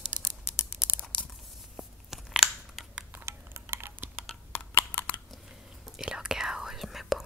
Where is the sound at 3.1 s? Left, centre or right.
Right.